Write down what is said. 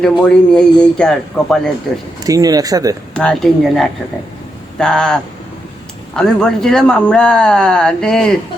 মরিনি, এইটার কপালের দোষে। তিনজন একসাথে? হ্যাঁ, তিনজন একসাথে। তা আমি বলেছিলাম আমাদের।